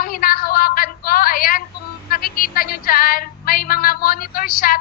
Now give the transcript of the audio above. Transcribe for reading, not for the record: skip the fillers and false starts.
Hinahawakan ko, ayan, kung nakikita nyo dyan, may mga monitor siya.